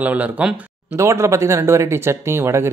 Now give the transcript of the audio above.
லெவலில் இருக்கும். இந்த ஹோட்டலில் பார்த்தீங்கன்னா 2 வெரைட்டி சட்னி, வடகரி.